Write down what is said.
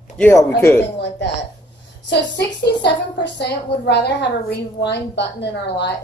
Yeah, we could. Anything like that. So 67% would rather have a rewind button in our life.